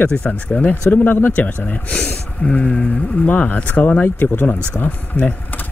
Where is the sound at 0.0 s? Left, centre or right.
Left.